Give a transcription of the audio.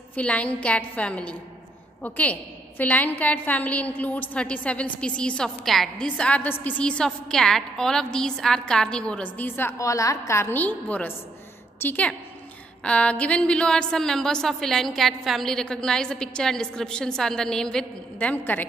Feline cat family. Okay, feline cat family includes 37 species of cat. These are the species of cat. All of these are carnivorous. These are all are carnivorous. ठीक है. Given below are some members of feline cat family. Recognize the picture and descriptions and the name with them correct.